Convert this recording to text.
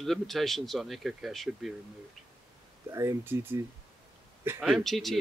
Limitations on EcoCash should be removed. The IMTT. IMTT